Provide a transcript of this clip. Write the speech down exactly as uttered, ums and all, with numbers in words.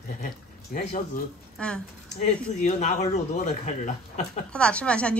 你看小紫，嗯，哎，自己又拿块肉多的开始了。他咋吃饭像牛？